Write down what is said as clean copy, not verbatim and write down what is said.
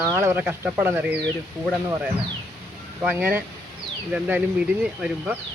നാളെ അവരുടെ കഷ്ടപ്പാടെന്നറിയാം ഈ ഒരു കൂടെന്ന് പറയുന്നത്. അപ്പോൾ അങ്ങനെ ഇതെന്തായാലും വിരിഞ്ഞ് വരുമ്പോൾ.